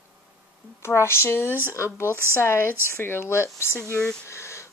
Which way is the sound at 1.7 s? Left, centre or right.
Left.